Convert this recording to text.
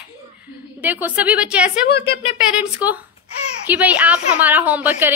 देखो सभी बच्चे ऐसे बोलते हैं अपने पेरेंट्स को कि भाई आप हमारा होमवर्क करें।